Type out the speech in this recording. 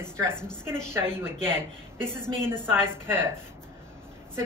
This dress, I'm just going to show you again. This is me in the size Kerf. So